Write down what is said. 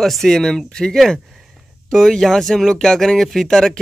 80 mm, ठीक है। तो यहाँ से हम लोग क्या करेंगे, फीता रख।